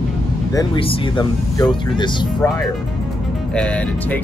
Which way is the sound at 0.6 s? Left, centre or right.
Left.